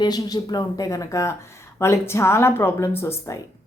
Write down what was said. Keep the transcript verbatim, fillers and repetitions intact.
రిలేషన్షిప్లో ఉంటే కనుక వాళ్ళకి చాలా ప్రాబ్లమ్స్ వస్తాయి.